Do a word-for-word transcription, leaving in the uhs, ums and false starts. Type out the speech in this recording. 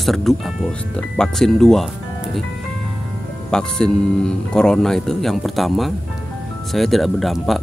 Booster dua, booster vaksin dua. Jadi vaksin corona itu yang pertama saya tidak berdampak.